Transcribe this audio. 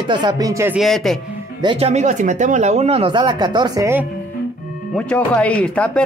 Esa pinche 7. De hecho, amigos, si metemos la 1 nos da la 14, ¿eh? Mucho ojo ahí, está.